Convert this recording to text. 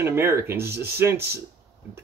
Americans, since